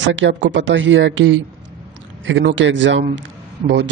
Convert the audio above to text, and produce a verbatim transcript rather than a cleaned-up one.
जैसा कि आपको पता ही है कि इग्नू के एग्ज़ाम बहुत।